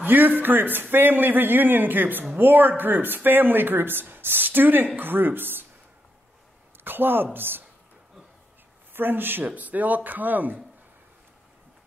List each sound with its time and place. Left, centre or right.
0.0 s a man's voice: right
6.8 s a woman's voice: right
8.9 s a man's voice: right